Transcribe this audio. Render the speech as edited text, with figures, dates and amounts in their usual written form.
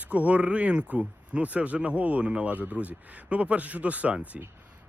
Ринку. Ну, це вже на голову не налазить, друзі. Ну, по-перше, щодо санкцій.